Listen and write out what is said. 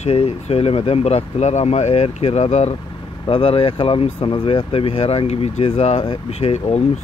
Şey söylemeden bıraktılar ama eğer ki radara yakalanmışsanız veyahut da herhangi bir ceza bir şey olmuş.